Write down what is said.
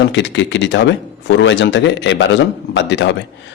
কি দিতে হবে? পড়ুয়া একজন থেকে এই 12 জন বাদ দিতে হবে।